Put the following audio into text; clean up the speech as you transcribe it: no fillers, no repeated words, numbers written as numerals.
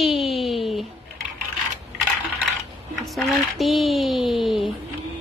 Asa man ti?